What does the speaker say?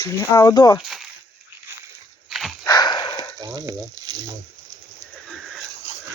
А, одо. Погано, да? Немає.